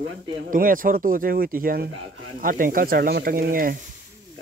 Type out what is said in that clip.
Tunge chhawr tu che hui ti hian art and culture lam atangin nge?